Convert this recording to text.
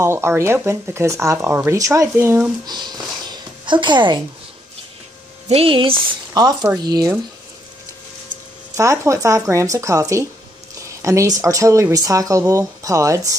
All already open because I've already tried them. Okay. These offer you 5.5 grams of coffee, and these are totally recyclable pods.